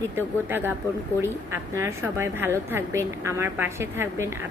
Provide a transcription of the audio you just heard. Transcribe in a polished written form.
কৃতজ্ঞতা জ্ঞাপন করি। আপনারা সবাই ভালো থাকবেন, আমার পাশে থাকবেন।